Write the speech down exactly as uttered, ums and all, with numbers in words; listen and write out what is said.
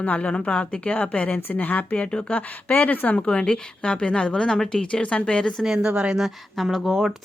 നല്ലോണം പ്രാർത്ഥിക്കുക, പേരൻസിനെ ഹാപ്പി ആയിട്ട് വെക്കുക. പേരൻസ് നമുക്ക് വേണ്ടി ഹാപ്പി ചെയ്യുന്നത്. അതുപോലെ നമ്മൾ ടീച്ചേഴ്സ് ആൻഡ് പേരൻസിനെ എന്ത് പറയുന്നത്? നമ്മൾ ഗോഡ്.